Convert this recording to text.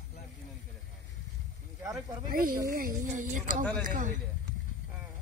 अरे ये।